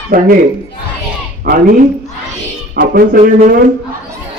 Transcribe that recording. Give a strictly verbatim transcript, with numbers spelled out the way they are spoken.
सांगेन आणि आपण सगळे मिळून.